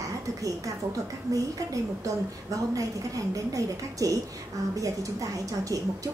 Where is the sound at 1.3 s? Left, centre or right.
Right.